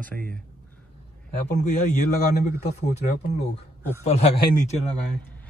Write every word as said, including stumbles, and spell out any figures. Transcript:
सही है। अपन को यार ये लगाने में कितना सोच रहे हैं अपन लोग, ऊपर लगाए नीचे लगाए।